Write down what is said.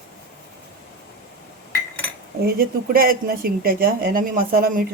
हे जे तुकडे आहेत ना शिंगट्याच्या, यांना मी मसाला मीठ.